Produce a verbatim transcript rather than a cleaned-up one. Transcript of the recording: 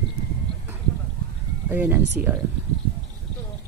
Ayan ang C R.